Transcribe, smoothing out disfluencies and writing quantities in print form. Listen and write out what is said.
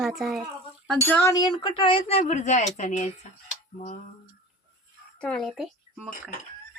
आहे. आणि जाऊन येऊन कटाळा येत नाही बरं जायचं आणि यायचं मग. तुम्हाला येते? मग काय.